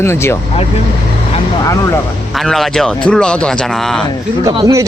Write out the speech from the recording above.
는지요? RPM 안 올라가. 안 올라가죠? 덜 올라가도 가잖아. 그러니까 공회.